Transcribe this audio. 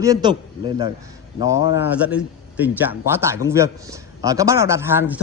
Liên tục nên là nó dẫn đến tình trạng quá tải công việc. Các bác nào đặt hàng thì.